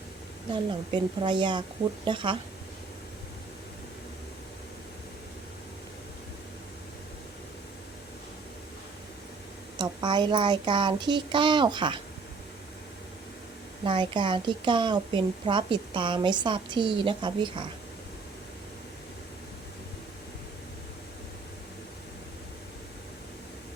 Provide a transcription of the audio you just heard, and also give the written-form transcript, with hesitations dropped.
ด้านหลังเป็นพระยาครุฑนะคะ ต่อไปรายการที่ 9 ค่ะ รายการที่ 9 เป็นพระปิดตาไม่ทราบที่นะคะพี่ค่ะ